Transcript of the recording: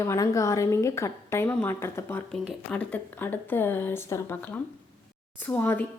வணங்க ஆரம்பிங்க, கட்டாயமாக மாற்றத்தை பார்ப்பீங்க. அடுத்த நட்சத்திரம் பார்க்கலாம். சுவாதி.